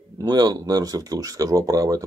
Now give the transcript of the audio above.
Ну, я, наверное, все-таки лучше скажу оправа. Это